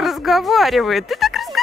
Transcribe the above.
Разговаривает. Ты так